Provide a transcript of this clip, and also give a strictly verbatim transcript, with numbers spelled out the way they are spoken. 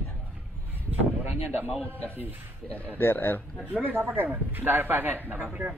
Orangnya enggak mau kasih D R L. D R L. Belum nggak pakai, Mas? Enggak pakai, enggak pakai.